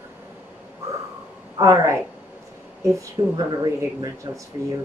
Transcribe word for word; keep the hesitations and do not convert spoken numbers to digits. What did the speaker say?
All right. If you want a reading meant just for you,